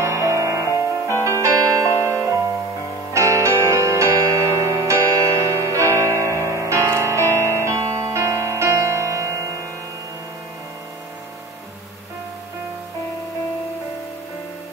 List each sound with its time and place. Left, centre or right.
0.0 s music: right
7.2 s music: left
7.6 s music: right